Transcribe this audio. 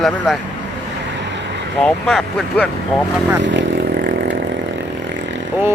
ไรไม่เป็นไร หอมมากเพื่อนๆหอมมากๆ โอ้